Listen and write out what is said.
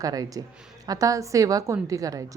करायची. आता सेवा कोणती करायची?